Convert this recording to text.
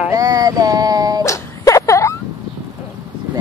Mayday.